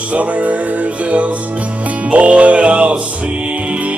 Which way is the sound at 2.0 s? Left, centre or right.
Right.